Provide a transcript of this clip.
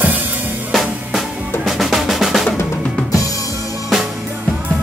(no speech)